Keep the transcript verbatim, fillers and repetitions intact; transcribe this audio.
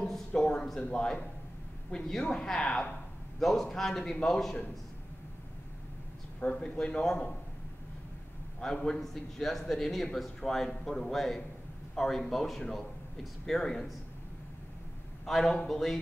Storms in life. When you have those kind of emotions, it's perfectly normal. I wouldn't suggest that any of us try and put away our emotional experience. I don't believe